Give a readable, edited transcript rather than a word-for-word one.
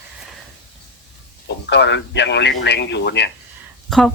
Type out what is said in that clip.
ผมก็ยังเล็งๆอยู่เนี่ย ขอบ